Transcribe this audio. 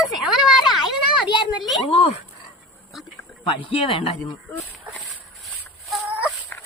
സേവനവാരം ആയിരുന്നാ മതിയായിരുന്നല്ലേ? ഓ, പഠിക്കേ വേണ്ടായിരുന്നു.